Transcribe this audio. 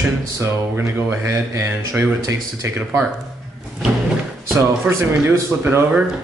So we're going to go ahead and show you what it takes to take it apart. So first thing we're going to do is flip it over.